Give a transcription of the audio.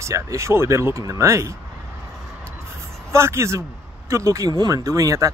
Out there, surely better looking than me. Fuck is a good-looking woman doing at that